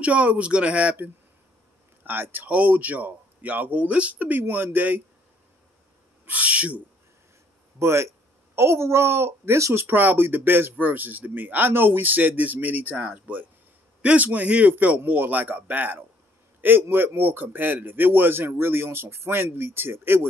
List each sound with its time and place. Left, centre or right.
0.0 s speech: centre
6.2 s speech: centre
7.8 s a man's voice: right
9.8 s a man's voice: right